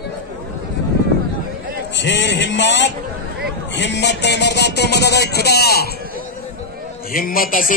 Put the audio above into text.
शेर हिम्मत, हिम्मत है मर्दा तो मदद है खुदा. हिम्मत असेल.